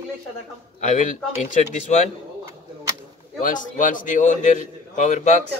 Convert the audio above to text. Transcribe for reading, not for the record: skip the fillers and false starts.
I will insert this one. Once they on their power box,